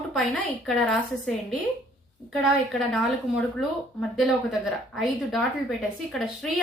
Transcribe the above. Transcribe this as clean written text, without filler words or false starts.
పైన ఇక్కడ రాసేసేయండి. ఇక్కడ 4 ముడుకులు, మధ్యలో ఒక దగ్గర 5 డాట్లు పెట్టేసి ఇక్కడ శ్రీ.